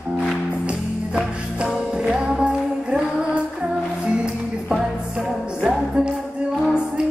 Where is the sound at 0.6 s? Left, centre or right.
Centre.